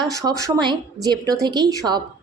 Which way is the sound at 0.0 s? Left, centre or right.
Centre.